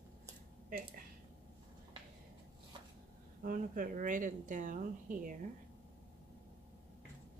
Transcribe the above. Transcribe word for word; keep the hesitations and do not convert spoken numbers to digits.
Okay. I'm gonna put write it down here.